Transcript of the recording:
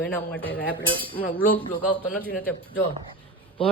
એના માટે કાંઈ આપણે હમણાં બ્લોગ આવતો નથી ને તે જો.